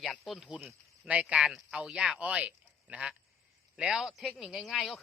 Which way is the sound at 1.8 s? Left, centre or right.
Right.